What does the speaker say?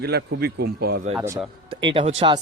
এগুলা খুবই কম পাওয়া যায় দাদা। তো এটা হচ্ছে।